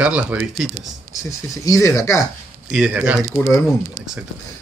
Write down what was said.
Las revistitas. Sí. Y desde acá. Y desde acá. Desde el culo del mundo. Exacto.